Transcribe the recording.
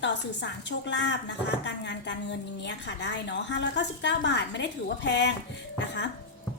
ต่อสื่อสารโชคลาภนะคะ การงานการเงินอย่างเงี้ยค่ะได้เนาะ599 บาทไม่ได้ถือว่าแพงนะคะ